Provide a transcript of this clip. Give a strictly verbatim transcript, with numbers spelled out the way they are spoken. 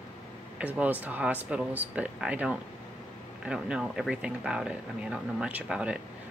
as well as to hospitals, but I don't, I don't know everything about it. I mean, I don't know much about it.